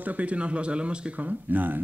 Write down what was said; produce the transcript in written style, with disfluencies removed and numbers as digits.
Dr. Petey nach Los Alamos gekommen? Nein.